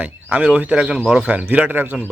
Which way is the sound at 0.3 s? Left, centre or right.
Right.